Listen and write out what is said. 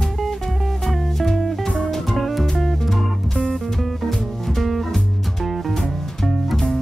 (no speech)